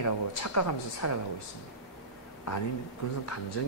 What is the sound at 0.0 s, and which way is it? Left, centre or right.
Speech, left.